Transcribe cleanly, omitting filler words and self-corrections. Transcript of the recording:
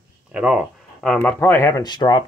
at all. I probably haven't stropped